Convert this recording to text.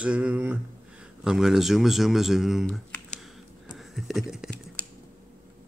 Zoom. I'm going to zoom, zoom, zoom.